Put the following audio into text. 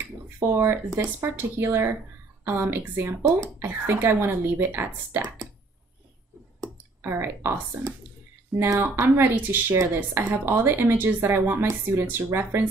For this particular example, I think I want to leave it at stack. All right, awesome. Now I'm ready to share this. I have all the images that I want my students to reference.